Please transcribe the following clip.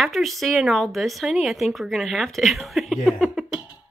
After seeing all this, honey, I think we're going to have to. Yeah.